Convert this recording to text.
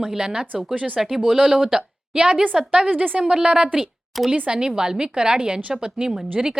महिलांना चौकशीसाठी बोलवलं होतं. याआधी 27 डिसेंबरला रात्री पोलिसांनी वाल्मिक कराड यांच्या पत्नी मंजिरी.